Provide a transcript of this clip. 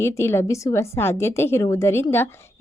ಕೀರ್ತಿ ಲಭಿಸುವ ಸಾಧ್ಯತೆ ಇರುವುದರಿಂದ.